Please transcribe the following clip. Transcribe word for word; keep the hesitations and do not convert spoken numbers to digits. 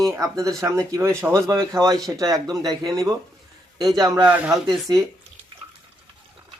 আপনাদের সামনে কিভাবে সহজভাবে খাওয়াই সেটা একদম দেখিয়ে নিব। এই যে আমরা ঢালতেছি।